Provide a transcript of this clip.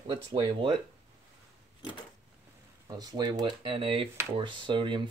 Let's label it. Let's label it Na for sodium